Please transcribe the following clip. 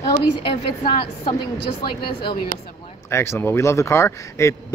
It'll be, if it's not something just like this, it'll be real similar. Excellent. Well, we love the car. It